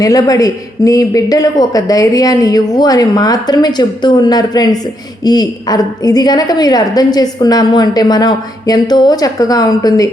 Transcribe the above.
నిలబడి నీ బిడ్డలకు ఒక ధైర్యాన్ని ఇవ్వు అని మాత్రమే చెబుతూ ఉన్నారు ఫ్రెండ్స్. ఇది గనక మీరు అర్థం చేసుకున్నాము అంటే మనం ఎంతో చక్కగా ఉంటుంది.